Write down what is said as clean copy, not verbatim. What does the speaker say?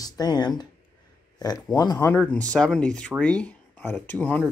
Stand at 173 out of 200.